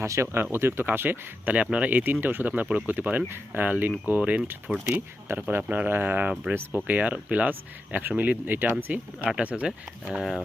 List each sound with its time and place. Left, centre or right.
0.0 s speech: right
1.7 s speech: right
4.7 s speech: centre
5.4 s speech: right
6.7 s speech: right